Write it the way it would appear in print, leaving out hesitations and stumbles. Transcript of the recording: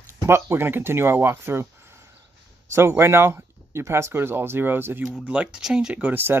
But we're going to continue our walkthrough. So right now, your passcode is all zeros. If you would like to change it, go to